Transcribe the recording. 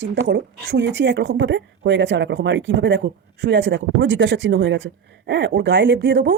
চিন্তা করো, শুয়েছি একরকমভাবে, হয়ে গেছে আর একরকম। আর কীভাবে দেখো শুয়ে আছে, দেখো পুরো জিজ্ঞাসা চিহ্ন হয়ে গেছে। হ্যাঁ, ওর গায়ে লেপ দিয়ে দেবো।